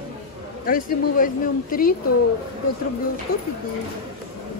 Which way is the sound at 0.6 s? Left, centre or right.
Left.